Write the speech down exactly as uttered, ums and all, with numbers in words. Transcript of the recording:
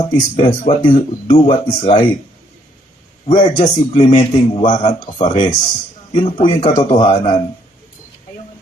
Is best, what is, do what is right. We are just implementing warrant of arrest. Yun po yung katotohanan.